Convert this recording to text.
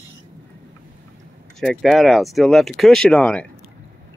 Check that out. Still left a cushion on it.